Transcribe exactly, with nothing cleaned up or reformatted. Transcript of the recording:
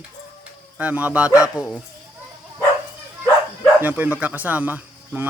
Ay, mga bata po oh. Yan po yung magkakasama. Mga